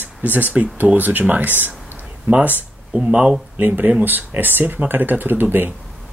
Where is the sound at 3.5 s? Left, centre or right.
Right.